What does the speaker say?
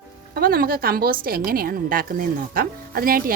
അപ്പോൾ നമുക്ക് കമ്പോസ്റ്റ് എങ്ങനെയാണ് ഉണ്ടാക്കുന്നതെന്ന് നോക്കാം. അതിനായിട്ട്